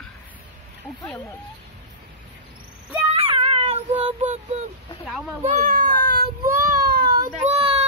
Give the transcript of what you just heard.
O que, Lois? Calma, Lois. Olha.